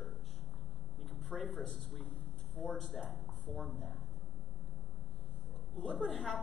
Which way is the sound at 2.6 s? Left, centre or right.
Left.